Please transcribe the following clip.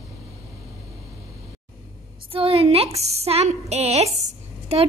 So the next sum is